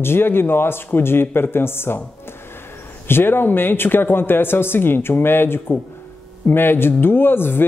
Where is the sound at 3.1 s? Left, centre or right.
Left.